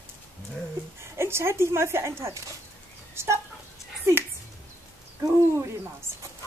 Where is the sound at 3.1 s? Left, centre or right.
Right.